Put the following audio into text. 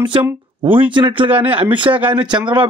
అంశం ఊహించినట్లుగానే అమిత్ షా కానీ చంద్రబాబు.